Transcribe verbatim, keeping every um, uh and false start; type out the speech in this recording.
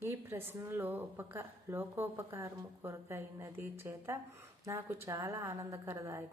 ఈ ప్రశ్నలో ఉపక లోకోపకారము కొరకైనది చేత నాకు చాలా ఆనందకరదాయకం.